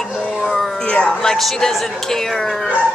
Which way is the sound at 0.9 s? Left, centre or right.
Left.